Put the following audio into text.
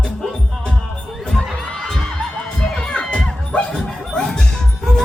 ใช่ไหมอ่ะ